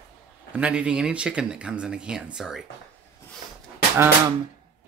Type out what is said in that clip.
I'm not eating any chicken that comes in a can, sorry.